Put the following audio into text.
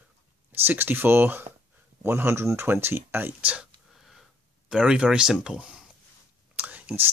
64, 128. Very, very simple.